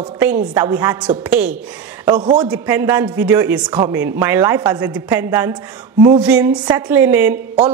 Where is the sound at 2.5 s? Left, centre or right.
Centre.